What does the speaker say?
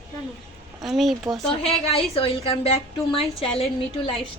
আমি তো hey guys, welcome back to my channel Mithu life.